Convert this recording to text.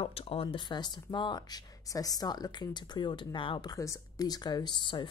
On the 1st of March, so start looking to pre-order now because these go so